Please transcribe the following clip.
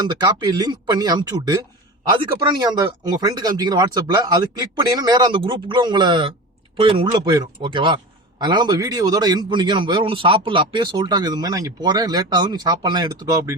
அந்த காப்பியை லிங்க் பண்ணி அமுச்சு விட்டு அதுக்கப்புறம் நீங்க அந்த உங்க ஃப்ரெண்டுக்கு அனுப்பிச்சிங்கன்னா வாட்ஸ்அப்ல அது கிளிக் பண்ணீங்கன்னா நேரா அந்த குரூப்புக்குள்ள உங்களை போயிடும், உள்ள போயிடும். ஓகேவா? அதனால நம்ம வீடியோ இதோட எண்ட் பண்ணிக்க. நம்ம வேற ஒன்றும் சாப்பிடல, அப்பயே சொல்லிட்டாங்க இது மாதிரி நான் இங்கே போறேன், லேட்டாகும், நீ சாப்பாடுலாம் எடுத்துட்டோம் அப்படின்னு.